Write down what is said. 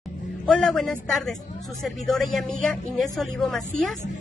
Hola, buenas tardes. Su servidora y amiga Inés Olivo Macías.